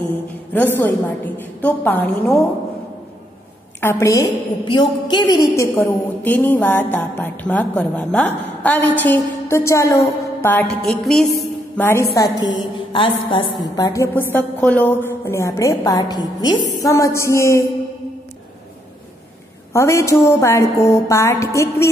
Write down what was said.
રસોઈ માટે. તો પાણીનો આપણે ઉપયોગ કેવી રીતે કરવો તેની વાત આ પાઠમાં કરવામાં આવી છે. તો ચાલો પાઠ 21 મારી સાથે આસપાસનું પાઠ્યપુસ્તક ખોલો અને આપણે પાઠ 21 સમજીએ. હવે જુઓ બાળકો, પાઠ 21.